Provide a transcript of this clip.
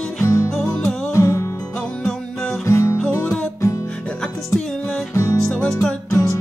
Oh no, oh no, no, hold up, and I can see a light, so I start to.